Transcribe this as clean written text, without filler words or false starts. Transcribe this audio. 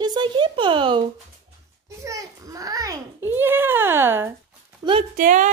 Just like Hippo. Just like mine. Yeah. Look, Dad.